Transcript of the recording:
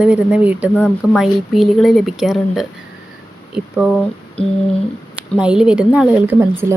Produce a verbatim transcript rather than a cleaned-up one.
വരുന്ന വീട്ടിൽ നിന്ന് നമുക്ക് മയിൽപ്പീലികൾ ലഭിക്കാറുണ്ട്. ഇപ്പോൾ മയിൽ വരുന്ന ആളുകൾക്ക് മനസ്സിലാവും.